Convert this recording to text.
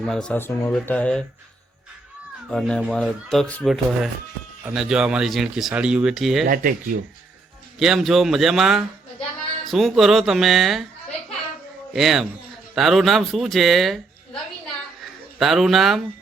મારા સાસુમાં બેઠા છે અને મારો તક્ષ બેઠો છે અને જો અમારી ઝીણકી સાડીઓ બેઠી છે. લાટેક્યું. કેમ છો, મજામાં? શું કરો તમે? એમ તારું નામ શું છે? તારું નામ?